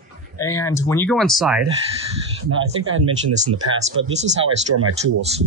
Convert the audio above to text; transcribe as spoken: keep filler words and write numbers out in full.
And when you go inside, now I think I had mentioned this in the past, but this is how I store my tools.